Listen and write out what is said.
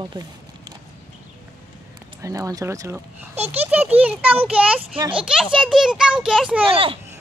Apa? Enak wong celuk-celuk. Iki jadi entong, guys. Iki jadi entong, guys nih.